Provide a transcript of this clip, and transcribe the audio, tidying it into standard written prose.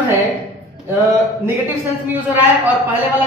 है negative sense में use हो रहा है और पहले वाला।